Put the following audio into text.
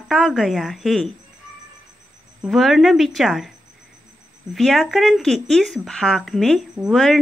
गया है। वर्ण विचार। व्याकरण के इस भाग में वर्ण।